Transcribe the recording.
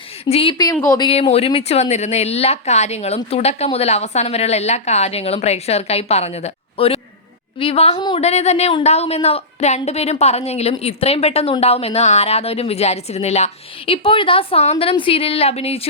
GPയും ഗോപികയും ഒരുമിച്ച് വന്നിരുന്ന എല്ലാ കാര്യങ്ങളും തുടക്കം മുതൽ അവസാനം വരെയുള്ള എല്ലാ കാര്യങ്ങളും പ്രേക്ഷകർക്കായി പറഞ്ഞത്. ഒരു വിവാഹം ഉടനെ തന്നെ ഉണ്ടാകുമെന്ന് രണ്ടുപേരും പറഞ്ഞെങ്കിലും ഇത്രയും പെട്ടെന്ന് ഉണ്ടാവുമെന്ന് ആരാധകരും വിചാരിച്ചിരുന്നില്ല. ഇപ്പോഴിതാ സാന്ത്വനം സീരിയലിൽ അഭിനയിച്ചു.